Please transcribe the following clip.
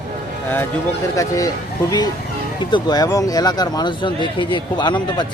যুবকদের কাছে খুবই কৃতজ্ঞ এবং এলাকার মানুষজন দেখে যে খুব আনন্দ পাচ্ছে।